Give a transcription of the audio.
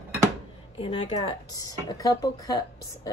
And I got a couple cups